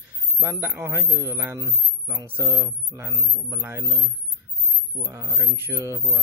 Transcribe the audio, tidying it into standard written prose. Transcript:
បានដាក់អស់ហើយគឺឡាន Lancer ឡានពួកបន្លែនហ្នឹងពួក Ranger ពួក។